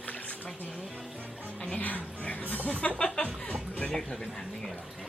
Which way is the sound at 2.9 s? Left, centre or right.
Left.